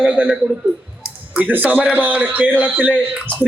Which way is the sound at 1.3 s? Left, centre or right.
Right.